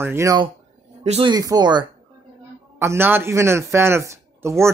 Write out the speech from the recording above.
You know, usually before, I'm not even a fan of the War.